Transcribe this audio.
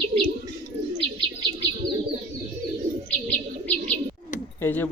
এই যে।